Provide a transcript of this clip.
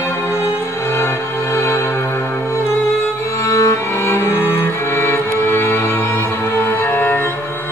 (no speech)